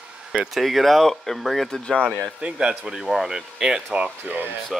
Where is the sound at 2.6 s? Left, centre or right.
Right.